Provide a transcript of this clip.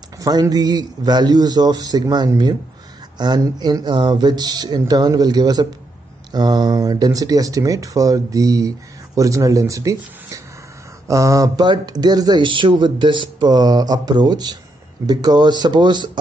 find the values of sigma and mu, and which in turn will give us a density estimate for the original density. But there is an issue with this approach, because suppose